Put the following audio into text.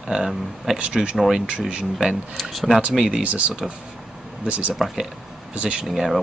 extrusion or intrusion bend. Now to me these are sort of, this is a bracket positioning error.